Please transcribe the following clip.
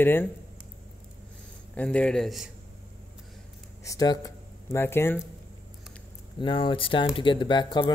It in, and there it is, stuck back in. Now it's time to get the back cover.